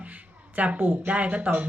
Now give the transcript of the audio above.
จะปลูกได้ก็ต่อ